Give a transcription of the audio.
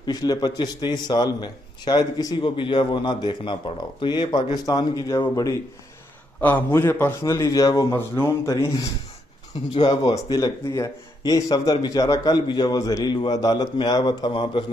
पिछले 25-30 साल में शायद किसी को भी जो है वो ना देखना पड़ा हो। तो ये पाकिस्तान की जो है वो बड़ी मुझे पर्सनली जो है वो मजलूम तरीन जो है वो हस्ती लगती है। यही सफदर बेचारा कल भी जो है वो जलील हुआ, अदालत में आया हुआ था, वहाँ पर।